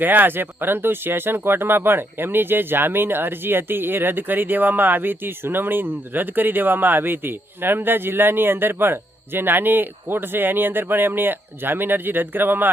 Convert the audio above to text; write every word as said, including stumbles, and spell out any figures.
ગયા હશે, પરંતુ સેશન કોર્ટમાં પણ એમની જે જામીન અરજી હતી એ રદ કરી દેવામાં આવી હતી, સુનાવણી રદ કરી દેવામાં આવી હતી. નર્મદા જિલ્લાની અંદર પણ જે નાની કોર્ટ છે એની અંદર પણ એમની જામીન અરજી રદ કરવામાં.